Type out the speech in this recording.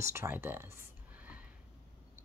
Try this.